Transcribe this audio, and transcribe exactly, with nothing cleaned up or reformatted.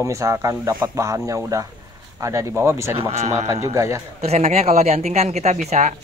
Misalkan dapat bahannya udah ada di bawah bisa dimaksimalkan juga ya. Terus enaknya kalau di anting kan kita bisa.